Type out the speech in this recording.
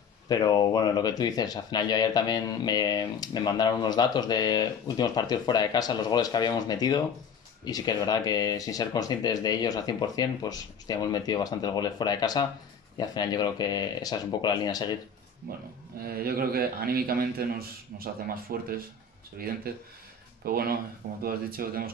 Pero bueno, lo que tú dices, al final yo ayer también me mandaron unos datos de últimos partidos fuera de casa, los goles que habíamos metido, y sí que es verdad que sin ser conscientes de ellos al 100%, pues hostia, hemos metido bastantes goles fuera de casa y al final yo creo que esa es un poco la línea a seguir. Bueno, yo creo que anímicamente nos hace más fuertes, es evidente, pero bueno, como tú has dicho, tenemos